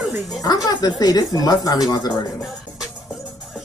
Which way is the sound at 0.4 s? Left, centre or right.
Left.